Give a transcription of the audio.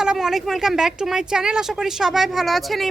আসসালামু আলাইকুম, welcome back to my channel. আশা করি সবাই ভালো আছেন। এই